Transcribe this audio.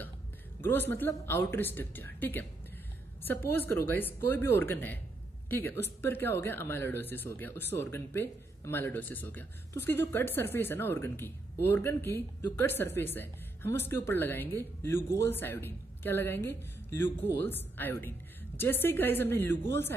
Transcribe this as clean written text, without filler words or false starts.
Gross मतलब outer structure, ठीक है। सपोज करो गाइस कोई भी ऑर्गन है, ठीक है, उस पर क्या हो गया, अमाइलॉइडोसिस हो गया, उस ऑर्गन पे अमाइलॉइडोसिस हो गया, तो उसकी जो कट सरफेस है ना ऑर्गन की जो कट सरफेस है, हम उसके ऊपर लगाएंगे लुगोल्स आयोडीन। क्या लगाएंगे? Lugol's iodine. जैसे गाइस हमने लुगोल्स